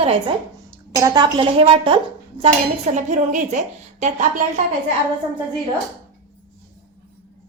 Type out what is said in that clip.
करायचं आहे. तर आता आपल्याला हे वाटण चांगलं मिक्सरला फिरवून घ्यायचंय. त्यात आपल्याला टाकायचं आहे अर्धा चमचा जिरं.